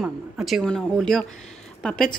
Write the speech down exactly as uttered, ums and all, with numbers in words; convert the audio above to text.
Mama. Achha, you wanna hold your puppets?